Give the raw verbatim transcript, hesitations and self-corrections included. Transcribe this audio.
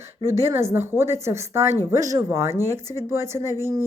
Людина знаходиться в стані виживання, як це відбувається на війні.